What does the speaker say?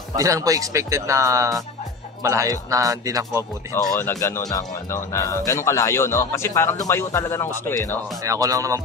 Hindi lang po expected na malayo, na hindi lang po abutin. Oo, na gano'n ng ano, na ganun kalayo, no? Kasi parang lumayo talaga ng gusto eh, no? Eh, ako lang naman.